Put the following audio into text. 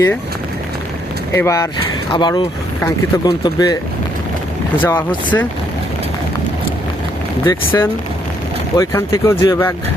এবার আবারও কাঙ্ক্ষিত গন্তব্যে যাওয়া হচ্ছে। দেখছেন ওইখান থেকেও জিও ব্যাগ।